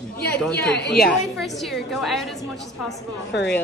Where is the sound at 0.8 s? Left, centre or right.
Left.